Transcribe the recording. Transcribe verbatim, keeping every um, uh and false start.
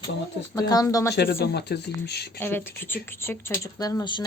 Domates de Bakalım domatesi. Çeri domatesiymiş. Küçük Evet, küçük küçük, çocukların hoşuna.